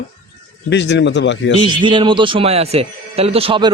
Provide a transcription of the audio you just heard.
20 দিনের মতো বাকি আছে। 20 দিনের মতো সময় আছে, তাহলে তো সবে।